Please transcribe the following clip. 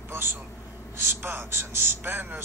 Bustle, sparks and spanners.